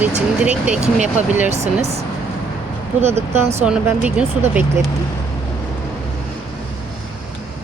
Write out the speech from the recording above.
İçin direkt de ekim yapabilirsiniz. Budadıktan sonra ben bir gün suda beklettim.